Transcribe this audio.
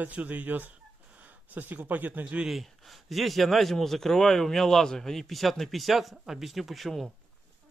Отсюда идет, со стеклопакетных дверей. Здесь я на зиму закрываю, у меня лазы. Они 50 на 50, объясню почему.